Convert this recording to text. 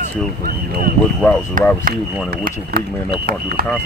You know, what routes the wide receivers running, what your big man up front do the concept.